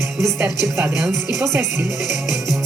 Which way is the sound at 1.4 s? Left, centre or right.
Right.